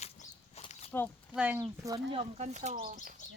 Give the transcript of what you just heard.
ตกแต่งสวนหย่อมกันต่อ